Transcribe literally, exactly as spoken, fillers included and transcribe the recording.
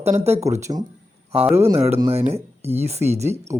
പ്രവർത്തനത്തെക്കുറിച്ചും അറിവ് നേടുന്നതിന് E C G.